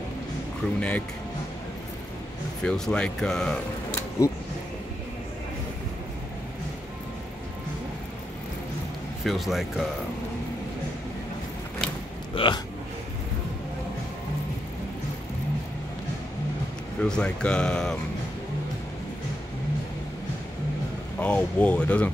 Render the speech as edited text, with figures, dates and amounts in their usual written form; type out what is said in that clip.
Crew neck. Feels like, oop. Feels like, ugh. Feels like, all wool. It doesn't